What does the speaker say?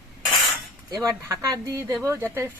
এবার ঢাকা দিয়ে দেবো যাতে।